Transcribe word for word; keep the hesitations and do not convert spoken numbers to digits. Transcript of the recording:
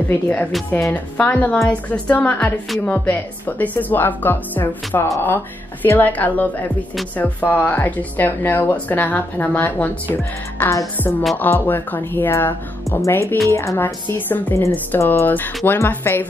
Video everything finalized, because I still might add a few more bits, but this is what I've got so far. I feel like I love everything so far. I just don't know what's gonna happen. I might want to add some more artwork on here, or maybe I might see something in the stores. One of my favorite